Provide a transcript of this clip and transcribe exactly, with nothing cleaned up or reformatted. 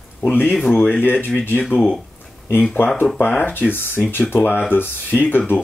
O livro ele é dividido em quatro partes intituladas Fígado,